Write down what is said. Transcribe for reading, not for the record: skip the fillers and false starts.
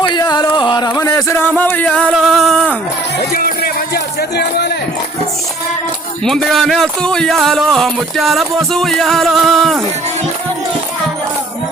ఉయ్యాలో రమణేశ రామ ఉయ్యాలో. ముందుగానే వస్తూ ఉయ్యాలో ముత్యాల పోసు ఉయ్యాలో.